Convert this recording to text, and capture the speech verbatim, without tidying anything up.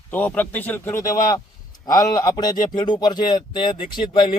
તો પ્રગતિશીલ ખેડૂત એવા હાલ આપણે જે ફિલ્ડ ઉપર છે તે દીક્ષિતભાઈ.